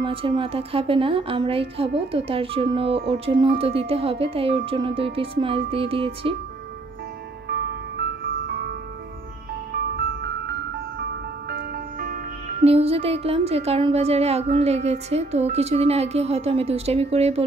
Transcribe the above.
মাছের মাথা খাবে না, আমরাই খাবো, তো তার জন্য ওর জন্য তো দিতে হবে, তাই ওর জন্য 2 পিস মাছ দিয়ে দিয়েছি। নিউজে দেখলাম যে কারণ বাজারে আগুন লেগেছে। তো কিছুদিন আগে হয়তো আমি দুষ্টামি করে।